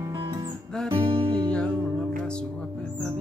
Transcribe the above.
Daria um abraço apertado.